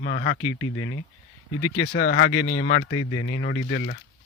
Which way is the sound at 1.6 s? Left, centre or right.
Left.